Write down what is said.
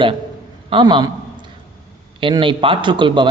ஆமாம், என்னை பாற்றுக் கொள்பவன்.